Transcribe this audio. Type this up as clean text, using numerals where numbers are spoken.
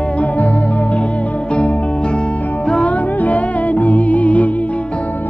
Don't let.